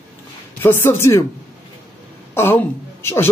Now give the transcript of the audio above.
فاستفتهم أهم.